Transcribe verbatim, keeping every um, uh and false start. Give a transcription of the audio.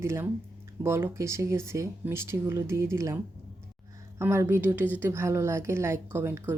দিলাম, বলক এসে গেছে, মিষ্টিগুলো দিয়ে দিলাম। আমার ভিডিওটি যদি ভালো লাগে লাইক কমেন্ট করবেন।